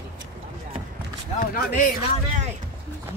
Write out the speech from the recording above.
No, not me, not me.